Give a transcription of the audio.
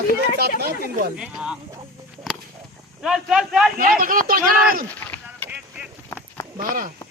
7 ना 3 बॉल. चल चल चल. नाही पकडत तो गेला वरून. 12.